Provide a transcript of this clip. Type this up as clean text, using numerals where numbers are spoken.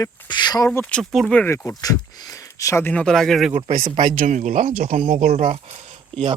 সর্বোচ্চ পূর্বের রেকর্ড, স্বাধীনতার আগের রেকর্ড পাইছে বাইশ জমিগুলা, যখন মোগলরা ইয়া।